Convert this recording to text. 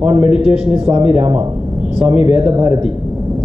On meditation is Swami Rama, Swami Veda Bharati.